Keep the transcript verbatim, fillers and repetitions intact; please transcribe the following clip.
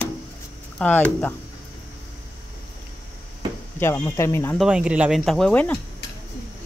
Ahí está. Ya vamos terminando, va Ingrid, la venta fue buena.